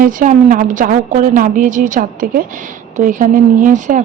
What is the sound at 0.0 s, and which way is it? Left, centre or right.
A woman's voice, right.